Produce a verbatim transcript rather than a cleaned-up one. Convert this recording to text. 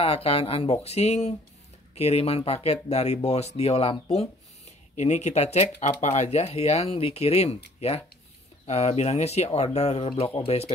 Akan unboxing kiriman paket dari Bos Dio Lampung. Ini kita cek apa aja yang dikirim ya. E, bilangnya sih order blok O B S P.